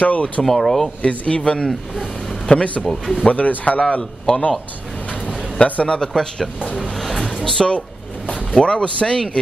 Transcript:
Show tomorrow is even permissible, whether it's halal or not. That's another question. So what I was saying